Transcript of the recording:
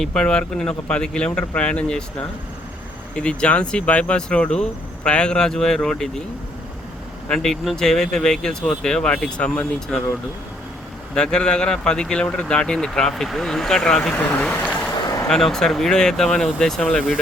ఇప్పటి వరకు నేను ఒక 10 కిలోమీటర్ ప్రయాణం చేసిన. ఇది ఝాన్సీ బైపాస్ రోడ్డు, ప్రయాగరాజ్ పోయే రోడ్ ఇది. అంటే ఇటు నుంచి ఏవైతే వెహికల్స్ పోతాయో వాటికి సంబంధించిన రోడ్డు. దగ్గర దగ్గర 10 కిలోమీటర్ దాటింది ట్రాఫిక్, ఇంకా ట్రాఫిక్ ఉంది. కానీ ఒకసారి వీడియో చేద్దామనే ఉద్దేశంలో వీడియో.